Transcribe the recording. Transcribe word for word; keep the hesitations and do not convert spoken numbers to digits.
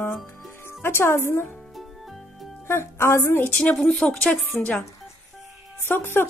Aç ağzını. Heh, ağzının içine bunu sokacaksın Can. Sok sok.